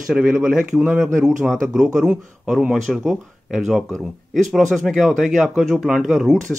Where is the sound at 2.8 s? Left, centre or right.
Centre.